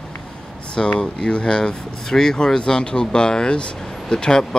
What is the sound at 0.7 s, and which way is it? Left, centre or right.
Speech, centre.